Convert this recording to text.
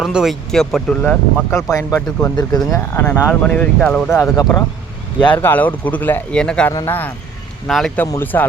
திறந்து வைக்கப்பட்டுள்ள மக்கள் பயன்பாட்டுக்கு வந்திருக்குதுங்க. ஆனால் 4 மணி வரைக்கும் தான் அலௌடு. அதுக்கப்புறம் யாருக்கும் அலௌடு கொடுக்கல. என்ன காரணம்னா நாளைக்கு தான் முழுசாக.